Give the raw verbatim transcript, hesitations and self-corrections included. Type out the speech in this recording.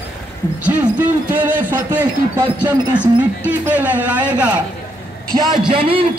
जिस दिन तेरे फतेह की परचम इस मिट्टी पे लहराएगा, क्या जमीन।